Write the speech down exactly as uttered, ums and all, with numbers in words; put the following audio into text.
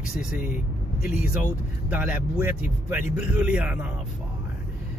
C'est, c'est, et les autres dans la boîte et vous pouvez aller brûler en enfer.